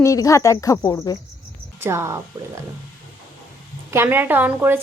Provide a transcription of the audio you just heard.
নির্ঘাত এক ঘা পড়বে। যা পড়ে গেল। ক্যামেরাটা অন করেছি।